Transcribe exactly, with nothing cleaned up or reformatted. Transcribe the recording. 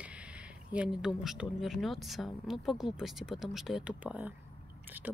Я не думаю, что он вернется. Ну, по глупости, потому что я тупая. Что